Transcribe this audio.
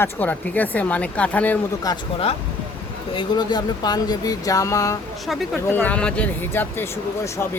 কাজ করা, ঠিক আছে, মানে কাঠানের মতো কাজ করা। তো এগুলো দিয়ে আপনি পাঞ্জাবি, জামা সবই করতে এবং পারবেন। নামাজের হিজাব থেকে শুরু করে সবই।